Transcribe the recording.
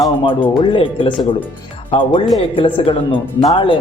ನಾವು ಮಾಡುವ ಒಳ್ಳೆಯ ಕೆಲಸಗಳು, ಆ ಒಳ್ಳೆಯ ಕೆಲಸಗಳನ್ನು ನಾಳೆ.